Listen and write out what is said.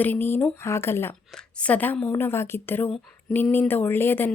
ನೀನು ಹಾಗಲ್ಲ. ಸದಾ ಮೌನವಾಗಿದ್ದರೂ ನಿನ್ನಿಂದ ಒಳ್ಳೆಯದನ್ನೇ.